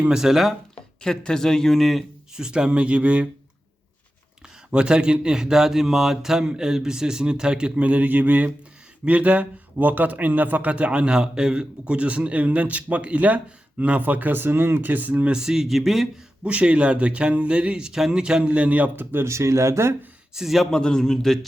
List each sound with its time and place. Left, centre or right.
0.1 s a man's voice: centre
1.0 s a man's voice: centre
2.3 s a man's voice: centre
4.7 s a man's voice: centre
7.8 s a man's voice: right
15.3 s speech: centre
16.4 s a man's voice: right
18.9 s speech: right
19.3 s speech: right
20.3 s speech: centre
20.7 s a man's voice: centre